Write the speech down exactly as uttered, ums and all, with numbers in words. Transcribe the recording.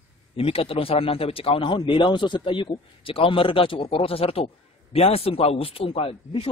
የሚቀጥለውን ስራ እናንተ በጭቃውን አሁን ሌላውን ሰው ስትጠይቁ ጭቃውን መርጋችሁ ቆርቆሮ ተሰርቶ ቢያንስ እንኳን ውስጡ እንኳን ልሾ።